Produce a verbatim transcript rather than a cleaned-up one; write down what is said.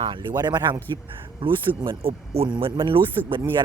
าน หรือว่าได้มาทำคลิปรู้สึกเหมือนอบอุ่นเหมือนมันรู้สึกเหมือนมีอะไร